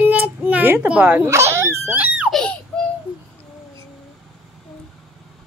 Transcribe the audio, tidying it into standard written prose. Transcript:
Iya, terbalik nggak bisa.